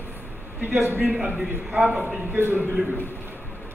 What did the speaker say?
Teachers being at the heart of education delivery.